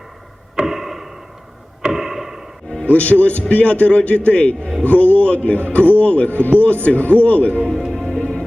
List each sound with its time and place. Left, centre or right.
0.6 s arrow: centre
1.8 s clock: centre
2.8 s a man's voice: left
7.7 s music: centre
8.2 s music: centre